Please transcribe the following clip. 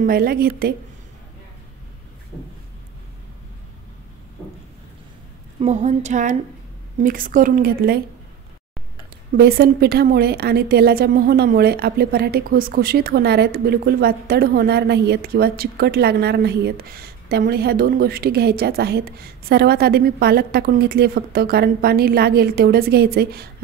बनवायला घेते. मोहन छान मिक्स करून घेतलंय. बेसन पिठामुळे आणि तेलाच्या मोहनामुळे आपले पराठे खुसखुशीत होणार आहेत, बिलकुल वातड होणार नाही आहेत किंवा चिकट लागणार नाही आहेत. त्यामुळे ह्या दोन गोष्टी घ्यायच्याच आहेत. सर्वात आधी मी पालक टाकून घेतली आहे फक्त, कारण पाणी लागेल तेवढंच घ्यायचं आहे.